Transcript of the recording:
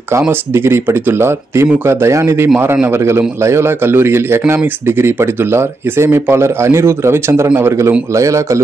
Commerce degree படித்துள்ளார். திமுக தயாநிதி மாறன் அவர்களும் Loyola கல்லூரியில் economics degree படித்துள்ளார். இசையமைப்பாளர் அனிருத் ரவிச்சந்திரன் அவர்களும் லயோலா